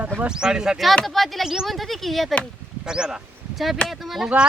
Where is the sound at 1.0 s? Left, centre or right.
Centre.